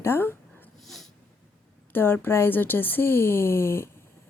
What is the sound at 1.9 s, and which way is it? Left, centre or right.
A woman's voice, left.